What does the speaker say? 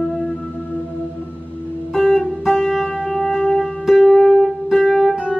(no speech)